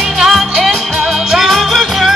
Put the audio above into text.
Out in the She's a